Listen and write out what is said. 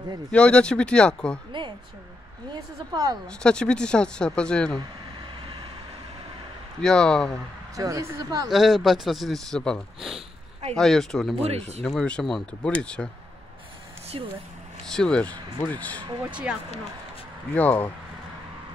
Joj, da će biti jako. Neće. Nije se zapalilo. Šta će biti sad sa bazenom? Ja. Nije se zapalilo. E, bacila se, nisi zapalila. Ajde. Aj još tu, nemoj više, molim te. Burić, a? Silver. Silver, Burić. Ovo će jako mnogo. Ja.